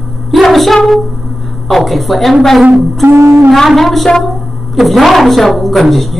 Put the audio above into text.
You have a shovel? Okay, for everybody who do not have a shovel, if you don't have a shovel, we're going to just